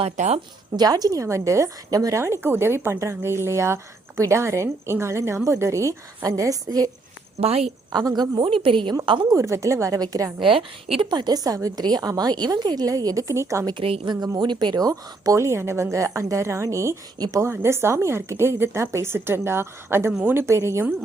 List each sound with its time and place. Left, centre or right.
0.8 s a woman's voice: right
2.2 s a woman's voice: right
7.9 s a woman's voice: right
9.0 s a woman's voice: right
10.0 s a woman's voice: right
11.1 s a woman's voice: right
13.7 s a woman's voice: right
17.2 s a woman's voice: right
17.4 s a woman's voice: right